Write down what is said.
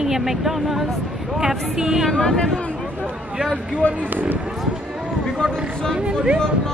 McDonald's, KFC. He has given his begotten Son for you.